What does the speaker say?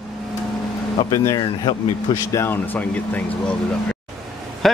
Up in there and helping me push down if I can get things welded up. Hey.